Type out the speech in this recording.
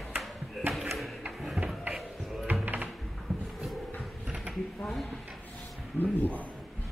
Ooh.